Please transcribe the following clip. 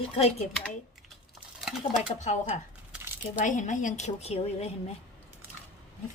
ที่เคยเก็บไว้ นี่ก็ใบกะเพราค่ะ เก็บไว้เห็นไหมยังเขียวๆอยู่เลยเห็นไหม